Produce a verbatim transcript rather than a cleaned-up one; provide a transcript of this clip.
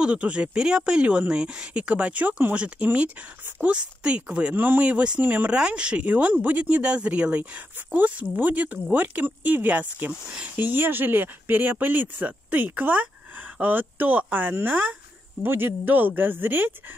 Будут уже переопыленные, и кабачок может иметь вкус тыквы, но мы его снимем раньше, и он будет недозрелый. Вкус будет горьким и вязким. Ежели переопылится тыква, то она будет долго зреть.